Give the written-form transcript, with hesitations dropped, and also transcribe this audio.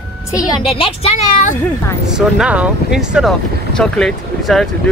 See you on the next channel. So now, instead of chocolate, we decided to do